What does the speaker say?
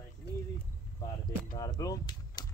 Nice and easy. Bada bing, bada boom.